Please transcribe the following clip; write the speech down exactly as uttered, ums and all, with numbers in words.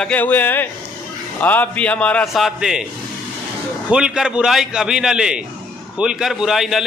लगे हुए हैं, आप भी हमारा साथ दें। खुलकर बुराई कभी न ले, खुलकर बुराई न ले।